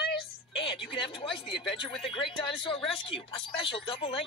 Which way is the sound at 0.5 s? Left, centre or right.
Left.